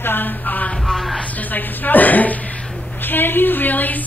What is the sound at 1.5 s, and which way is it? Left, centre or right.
A woman's voice, left.